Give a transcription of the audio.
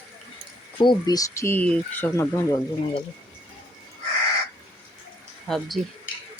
খুব বৃষ্টি, সব নর্দমা জল জমে গেল। ভাবছি।